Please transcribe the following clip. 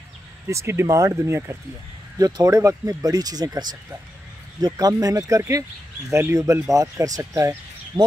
जिसकी डिमांड दुनिया करती है, जो थोड़े वक्त में बड़ी चीज़ें कर सकता है, जो कम मेहनत करके वैल्यूएबल बात कर सकता है।